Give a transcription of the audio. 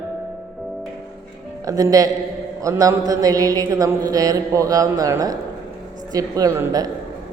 അതിന്റെ ഒന്നാമത്തെ നിലയിലേക്ക് നമുക്ക് കയറി പോകാവുന്നതാണ്. സ്റ്റെപ്പുകളുണ്ട്.